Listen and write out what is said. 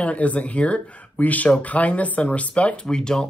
Isn't here, we show kindness and respect. We don't